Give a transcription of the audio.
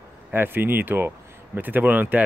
È finito. Mettetevelo in testa.